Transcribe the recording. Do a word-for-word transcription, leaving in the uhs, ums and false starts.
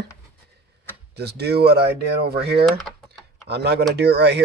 Just do what I did over here. I'm not gonna do it right here.